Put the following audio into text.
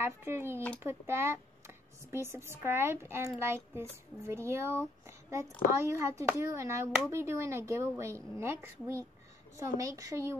After you put that, be subscribed and like this video. That's all you have to do, and I will be doing a giveaway next week, so make sure you